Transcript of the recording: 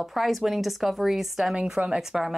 Prize-winning discoveries stemming from experimental